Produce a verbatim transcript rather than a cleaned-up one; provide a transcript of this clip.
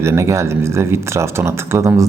Geldiğimizde Withdraw Ton'a tıkladığımızda.